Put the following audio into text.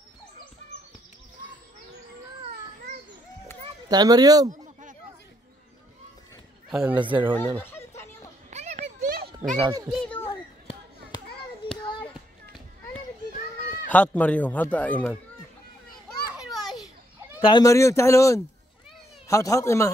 تعي مريم. هلا ننزل هون يلا. أنا بدي دور. أنا بدي دور. أنا بدي دور. حط مريم، حط ايمان. تعي مريم، تعال هون. حط حط ايمان.